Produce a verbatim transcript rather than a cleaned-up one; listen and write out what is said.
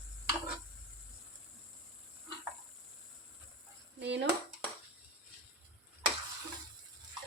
నేను.